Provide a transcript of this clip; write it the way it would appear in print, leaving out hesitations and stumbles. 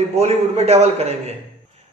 बॉलीवुड में डेवल करेंगे।